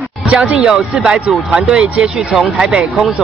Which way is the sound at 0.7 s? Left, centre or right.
Centre.